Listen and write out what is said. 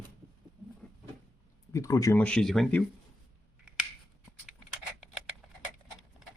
Відкручуємо 6 гвинтів.